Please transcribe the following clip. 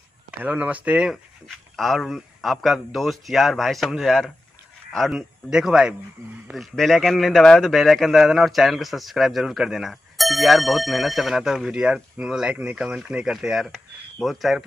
Hello नमस्ते, और आपका दोस्त यार भाई समझो यार। और देखो भाई, बेल आइकन नहीं दबाया तो बेल आइकन दबा देना और चैनल को सब्सक्राइब जरूर कर देना, क्योंकि यार बहुत मेहनत से बनाता हूँ वीडियो यार, तुम लोग लाइक नहीं कमेंट नहीं करते यार, बहुत सारे।